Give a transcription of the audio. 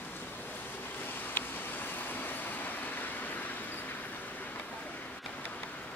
(no speech)